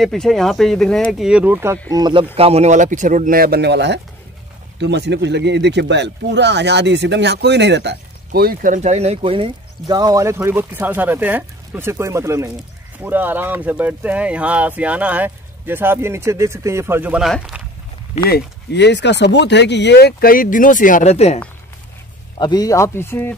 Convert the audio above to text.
ये पीछे यहाँ पे ये देख रहे हैं कि ये रोड का मतलब काम होने वाला है, पीछे रोड नया बनने वाला है, तो मशीनें कुछ लगी हैं। ये देखिए बैल पूरा आज़ादी से एकदम, यहाँ कोई नहीं रहता, कोई कर्मचारी नहीं, कोई नहीं। गांव वाले थोड़ी बहुत किसान सा रहते हैं तो उससे कोई मतलब नहीं है, पूरा आराम से बैठते हैं। यहाँ आसियाना है, जैसा आप ये नीचे देख सकते हैं, ये फर्श जो बना है ये इसका सबूत है कि ये कई दिनों से यहाँ रहते हैं। अभी आप इसे